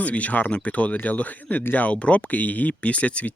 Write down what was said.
Свіч гарно підходить для лохини для обробки її після цвітіння.